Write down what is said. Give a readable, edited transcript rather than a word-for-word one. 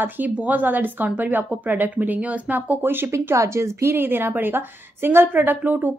ही बहुत ज़्यादा डिस्काउंट पर भी आपको प्रोडक्ट मिलेंगे और इसमें आपको कोई शिपिंग चार्जेस भी नहीं देना पड़ेगा। Single product low, to.